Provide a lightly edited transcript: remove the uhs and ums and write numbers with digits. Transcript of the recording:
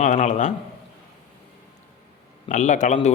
அதனால தான் நல்லா கலந்து.